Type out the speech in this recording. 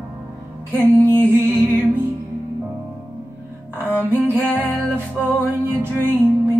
Can you hear me? I'm in California dreaming.